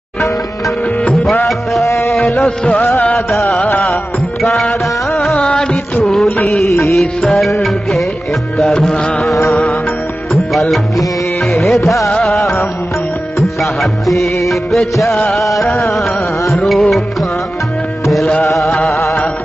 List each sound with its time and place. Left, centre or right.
1.9 s music: left
2.4 s music: left
2.8 s music: left
3.3 s music: centre
3.6 s music: left
3.9 s music: centre
6.9 s music: centre
8.7 s music: centre
18.6 s music: centre